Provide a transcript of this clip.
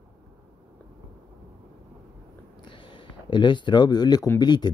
ال history اهو بيقول لي completed.